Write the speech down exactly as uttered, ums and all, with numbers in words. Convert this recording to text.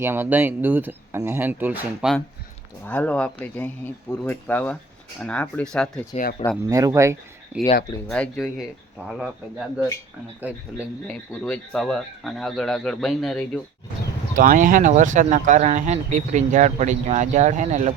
આમાં દહીં, દૂધ અને હેન તુલસીનું પાન. તો હાલો આપણે જઈએ પૂર્વજ પાવા અને આપણી સાથે છે આપણા મેરુભાઈ, એ આપણી વાત જોઈએ. તો હાલો આપણે જાગર અને કઈ લઈને જઈએ પૂર્વજ પાવા અને આગળ આગળ બનીને રહેજો. તો અહીંયા હે ને વરસાદના કારણે હે ને પીપરીનું ઝાડ પડી ગયું. આ ઝાડ હે ને.